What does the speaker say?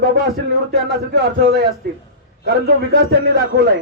बाबा असतील, निवृत्ती अण्णा असतील किंवा हर्षदाई असतील, कारण जो विकास त्यांनी दाखवलाय.